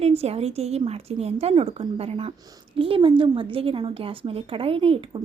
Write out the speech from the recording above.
Friends, ಯಾವ ರೀತಿಯಾಗಿ ಮಾಡ್ತೀನಿ ಅಂತ ನೋಡ್ಕೊಂಡು ಬರೋಣ. ಇಲ್ಲಿ ಬಂದು ಮೊದಲಿಗೆ ನಾನು ಗ್ಯಾಸ್ ಮೇಲೆ ಕಡಾಯಿನ ಇಟ್ಕೊಂಡು.